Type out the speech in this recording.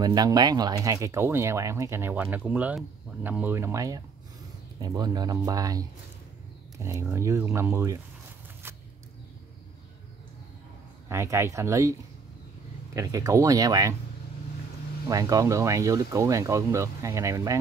Mình đang bán lại hai cây cũ này nha các bạn. Mấy cây này hoành nó cũng lớn, 50 năm mấy á. Này bữa anh 53, cái này ở dưới cũng 50. Hai cây thanh lý. Cây này cây cũ thôi nha các bạn. Các bạn coi cũng được, các bạn vô clip cũ các bạn coi cũng được. Hai cây này mình bán.